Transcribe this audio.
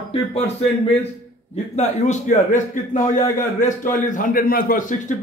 40% means जितना use किया, rest कितना हो जाएगा? Rest oil is 100 minus 60।